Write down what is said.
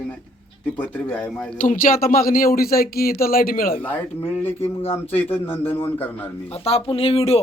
नाही, ती पत्र बी आहे माझ्या. तुमची आता मागणी एवढीच आहे की इथं लाईट मिळावी. लाईट मिळली की मग आमचं इथं नंदनवन करणार मी. आता आपण हे व्हिडिओ.